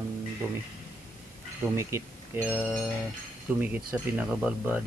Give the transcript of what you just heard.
Dumi. Dumikit. Kaya dumikit sa pinaka valve body.